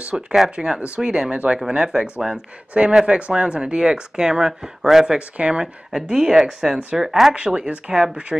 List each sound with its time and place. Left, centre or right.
0.1 s speech: centre
3.2 s speech: right; by 7.3 s centre
7.3 s speech: centre